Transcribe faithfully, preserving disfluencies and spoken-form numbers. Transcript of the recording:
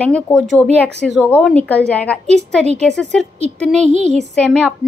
को जो भी एक्सेस होगा वो निकल जाएगा। इस तरीके से सिर्फ इतने ही हिस्से में अपने।